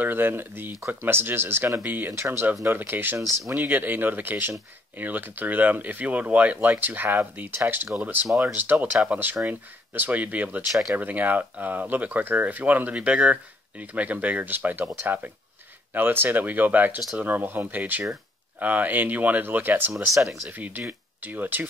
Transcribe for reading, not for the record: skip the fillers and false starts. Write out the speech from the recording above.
Other than the quick messages is going to be in terms of notifications. When you get a notification and you're looking through them, if you would like to have the text go a little bit smaller, just double tap on the screen. This way you'd be able to check everything out a little bit quicker. If you want them to be bigger, then you can make them bigger just by double tapping. Now let's say that we go back just to the normal home page here, and you wanted to look at some of the settings. If you do a two